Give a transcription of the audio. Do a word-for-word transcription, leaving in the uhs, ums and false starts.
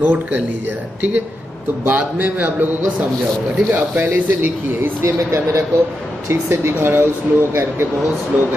Note कर लीजिए, ठीक है। तो बाद में मैं आप लोगों को समझाऊंगा, ठीक है। आप पहले इसे लिखिए, इसलिए मैं कैमरा को ठीक से दिखा रहा हूँ, स्लो करके, बहुत स्लो।